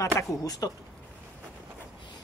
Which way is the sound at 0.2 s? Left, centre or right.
Left.